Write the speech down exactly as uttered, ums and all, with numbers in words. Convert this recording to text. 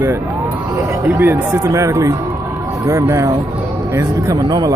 That we being systematically gunned down, and it's become a normalized.